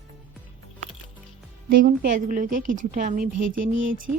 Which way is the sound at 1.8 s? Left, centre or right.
Right.